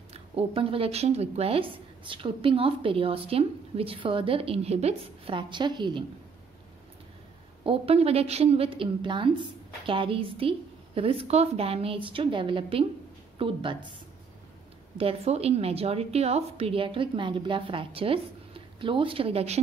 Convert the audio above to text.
Open reduction requires stripping of periosteum, which further inhibits fracture healing. Open reduction with implants carries the risk of damage to developing tooth buds. Therefore, in majority of pediatric mandibular fractures, closed reduction